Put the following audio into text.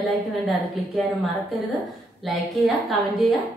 Bell icon ഉണ്ട്, അത് click ചെയ്യാനും മറക്കരുത്. ലൈക്ക് ചെയ്യുക, കമന്റ് ചെയ്യുക.